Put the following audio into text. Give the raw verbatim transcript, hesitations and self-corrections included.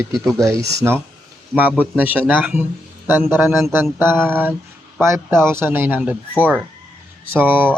Ito guys, no? Umabot na siya ng tantaran ng tantan five thousand nine hundred four. So,